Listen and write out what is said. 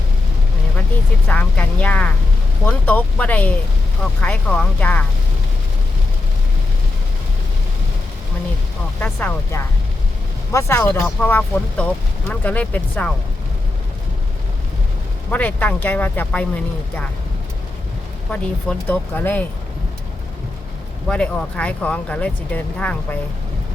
วันที่ 13 กันยาฝนตกบ่ได้ออกขายของจ้า มันนี่ออกแต่เช้าจ้า บ่เช้าดอกเพราะว่าฝนตก มันก็เลยเป็นเช้า บ่ได้ตั้งใจว่าจะไปมื้อนี้จ้า พอดีฝนตกก็เลย บ่ได้ออกขายของก็เลยสิเดินทางไป